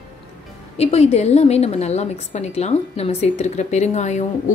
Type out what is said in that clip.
இப்போ இது எல்லாமே நம்ம நல்லா மிக்ஸ் பண்ணிக்கலாம். நம்ம சேர்த்துருக்கிற பெருங்காயம்,